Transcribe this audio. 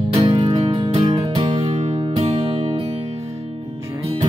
Drink.